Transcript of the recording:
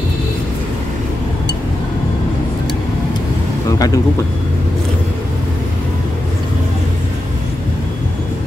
Còn cá trứng cút này.